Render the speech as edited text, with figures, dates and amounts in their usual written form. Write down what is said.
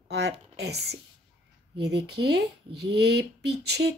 और ऐसे, ये देखिए, ये पीछे।